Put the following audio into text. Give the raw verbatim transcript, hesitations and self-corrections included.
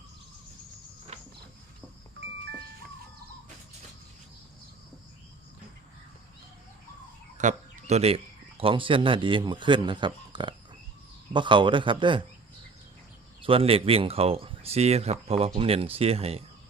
ครับตัวเลขของเซียนนาดีเมื่อคืนนะครับก็ บ่เข้าเด้อครับเด้อ ส่วนเลขวิ่งเขาซีครับเพราะว่าผมเน้นซีให้